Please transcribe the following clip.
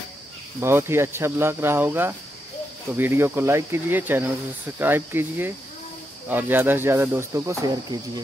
बहुत ही अच्छा ब्लॉग रहा होगा। तो वीडियो को लाइक कीजिए, चैनल को सब्सक्राइब कीजिए और ज़्यादा से ज़्यादा दोस्तों को शेयर कीजिए।